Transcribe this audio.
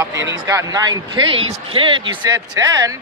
And he's got 9 Ks. Kid, you said 10.